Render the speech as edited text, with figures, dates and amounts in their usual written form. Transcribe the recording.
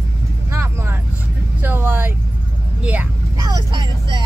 Not much. So, like, yeah. That was kind of sad.